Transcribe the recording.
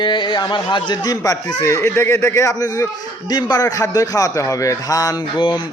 আমার হাঁস যে ডিম পাড়তেছে, এটাকে আপনি যদি ডিম পাড়ার খাদ্যই খাওয়াতে হবে, ধান, গম।